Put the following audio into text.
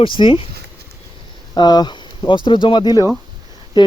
করছি অস্ত্র জমা দিলেও।